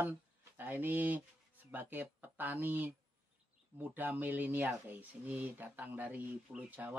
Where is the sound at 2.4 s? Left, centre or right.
Right.